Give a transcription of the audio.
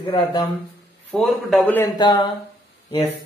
రాద్దాం. 4 కు డబుల్ ఎంత? ఎస్.